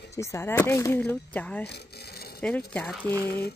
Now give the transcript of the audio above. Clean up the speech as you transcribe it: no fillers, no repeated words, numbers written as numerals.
Chỉ sợ ra đây như lúc chạy, để lúc chạy thì.